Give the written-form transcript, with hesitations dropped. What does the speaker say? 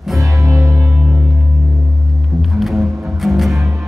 (no speech)